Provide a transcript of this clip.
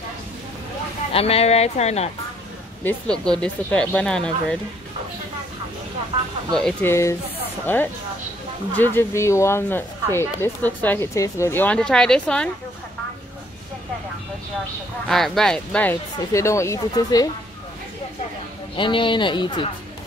Am I right or not? This look good. This look like banana bread. But it is what? Jujube walnut cake. This looks like it tastes good. You want to try this one? Alright, bite, bite. If you don't eat it, you see? And you not eat it.